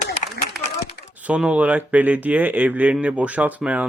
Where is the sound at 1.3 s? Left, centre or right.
Right.